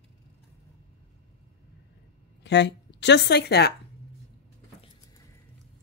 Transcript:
Okay, just like that.